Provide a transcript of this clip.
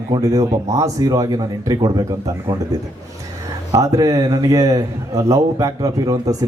ಅನ್ಕೊಂಡಿದ್ದೆ, ಒಬ್ಬ mass hero ಆಗಿ ನಾನು ಎಂಟ್ರಿ ಕೊಡಬೇಕಂತ ಅನ್ಕೊಂಡಿದ್ದೆ. ಆದರೆ ನನಗೆ love back drop ಇರುವಂಥ.